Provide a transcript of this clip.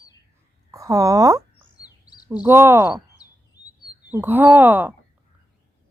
খ, গ, ঘ।